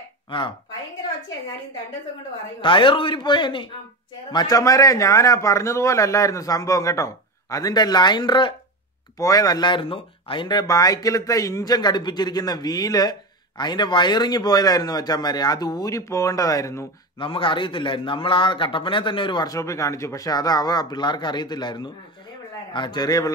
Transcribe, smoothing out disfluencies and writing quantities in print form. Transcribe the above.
ആ. ഭയങ്കര ഒച്ചയാ. ഞാൻ ഈ 2 ദിവസം കൊണ്ട് പറയും. ടയർ ഊരിപ്പോയേനെ. മച്ചന്മാരെ, ഞാനാ പറഞ്ഞതുപോലെ അല്ലായിരുന്നു സംഭവം കേട്ടോ. അതിന്റെ ലൈനർ പോയതല്ലായിരുന്നു, അതിന്റെ ബാക്കിലത്തെ ഇഞ്ചൻ ഘടിപ്പിച്ചിരിക്കുന്ന വീല് അതിന്റെ വയറിങ് പോയതായിരുന്നു മച്ചന്മാരെ. അത് ഊരി പോകേണ്ടതായിരുന്നു, നമുക്കറിയത്തില്ലായിരുന്നു. നമ്മൾ ആ കട്ടപ്പനെ തന്നെ ഒരു വർക്ക്ഷോപ്പിൽ കാണിച്ചു, പക്ഷെ അത് അവ പിള്ളേർക്ക് അറിയത്തില്ലായിരുന്നു. ചെറിയ പിള്ളേരാ. ആ ചെറിയ.